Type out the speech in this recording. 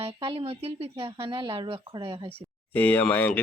কালি মই তিল পিঠা এখানে লাড়ু এখৰাই খাইছিলোঁ। এয়া মায়ে।